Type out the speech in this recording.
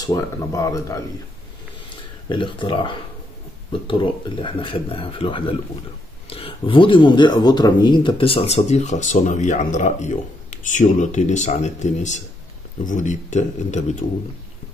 أنا بعرض عليه الاقتراح بالطرق اللي إحنا خدناها في الوحدة الأولى. Vous demandez à votre ami، انت بتسأل صديقك، son avis، عن رأيه، sur le tennis، عن التنس. Vous dites، انت بتقول.